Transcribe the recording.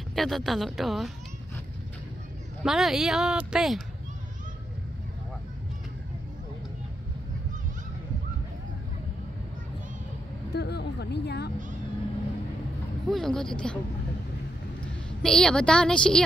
Đeo tao tao lột đồ. Mà là ý ở bên. Tự ông còn đi giáo. Ui, không có thể theo. Này ý à, ta này chị.